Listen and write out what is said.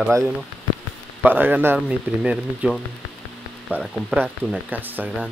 Radio, ¿no? Para ganar mi primer millón, para comprarte una casa grande.